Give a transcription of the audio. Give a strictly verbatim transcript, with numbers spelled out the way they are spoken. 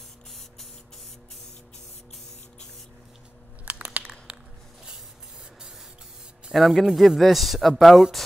And I'm gonna give this about